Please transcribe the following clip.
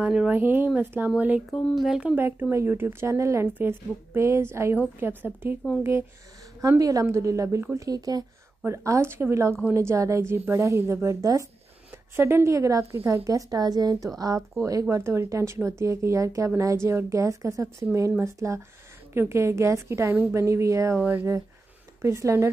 रहीम। अस्सलाम वालेकुम, welcome back to my YouTube channel and Facebook page। I hope कि आप सब ठीक होंगे। हम भी अल्हम्दुलिल्लाह बिल्कुल ठीक हैं। और आज का व्लॉग होने जा रहा है जी बड़ा ही ज़बरदस्त। सडनली अगर आपके घर गेस्ट आ जाएं तो आपको एक बार तो बड़ी टेंशन होती है कि यार क्या बनाया जाए, और गैस का सबसे मेन मसला, क्योंकि गैस की टाइमिंग बनी हुई है और फिर सिलेंडर।